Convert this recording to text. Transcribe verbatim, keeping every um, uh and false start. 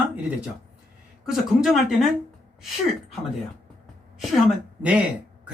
이래 되죠. 그래서 긍정할 때는 是 하면 돼요. 是 하면 네.